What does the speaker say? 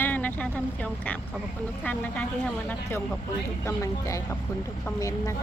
นะคะท่านผู้ชมกราบขอบพระคุณทุกท่านนะคะ ที่เข้ามารับชมขอบคุณทุกกำลังใจขอบคุณทุกคอมเมนต์นะคะ